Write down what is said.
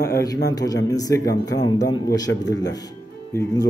Ercüment Hocam Instagram kanalından ulaşabilirler. Bilginiz